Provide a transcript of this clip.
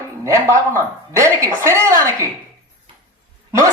నేను బాగున్నాను. దేనికి? శరీరానికి. నువ్వు.